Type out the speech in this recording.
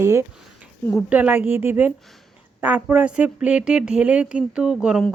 গুড়টা লাগিয়ে দিবেন। তারপর আছে প্লেটে ঢেলে কিন্তু গরম।